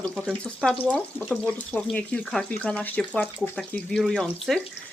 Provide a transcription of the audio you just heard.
Po tym, co spadło, bo to było dosłownie kilka, kilkanaście płatków takich wirujących.